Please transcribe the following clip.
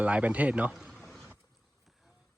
หลายประเทศเนาะ